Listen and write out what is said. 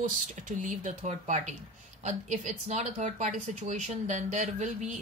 To leave the third party. If it's not a third party situation, then there will be